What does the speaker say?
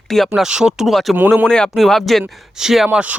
আপনার শত্রু আছে, মনে মনে আপনি ভাবছেন সে আমার।